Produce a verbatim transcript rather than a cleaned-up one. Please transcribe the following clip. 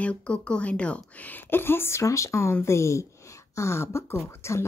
Coco handle. It has scratch on the uh, buckle. Turn.